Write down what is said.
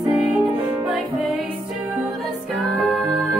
My face to the sky.